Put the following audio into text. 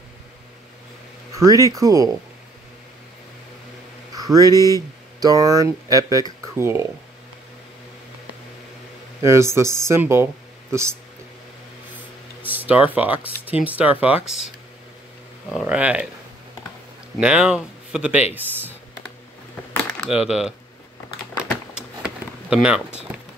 Pretty cool. Pretty darn epic cool. There's the symbol, the Star Fox, Team Star Fox. All right. Now for the base. The mount.